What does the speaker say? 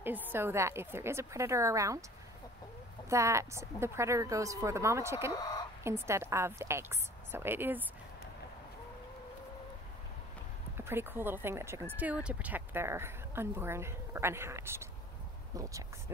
Is so that if there is a predator around, that the predator goes for the mama chicken instead of the eggs. So it is a pretty cool little thing that chickens do to protect their unborn or unhatched little chicks.